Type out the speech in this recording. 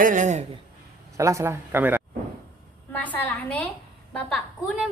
Salah, salah kamera. Masalahné, bapakku né.